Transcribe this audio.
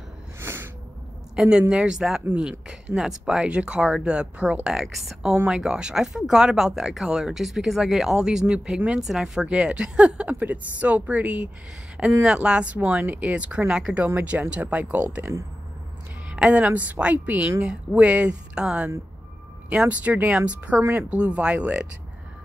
And then there's that mink, and that's by Jacquard, the Pearl X. Oh my gosh, I forgot about that color just because I get all these new pigments and I forget. But it's so pretty. And then that last one is Quinacridone Magenta by Golden. And then I'm swiping with Amsterdam's Permanent Blue Violet.